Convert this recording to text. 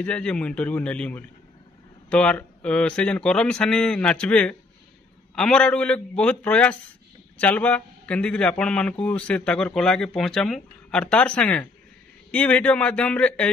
ଯେ ମୁଇଁ ଇଣ୍ଟରଭ୍ୟୁ ନେଲି ବୋଲି। ତ ଆର୍ ସେ ଯେନ୍ କରମ ସାନି ନାଚବେ, ଆମର୍ ଆଡ଼ୁ ଗଲେ ବହୁତ ପ୍ରୟାସ ଚାଲବା କେନ୍ତିକରି ଆପଣମାନଙ୍କୁ ସେ ତାକର କଲାକେ ପହଞ୍ଚାମୁ। ଆର୍ ତାର୍ ସାଙ୍ଗେ ଇ ଭିଡ଼ିଓ ମାଧ୍ୟମରେ।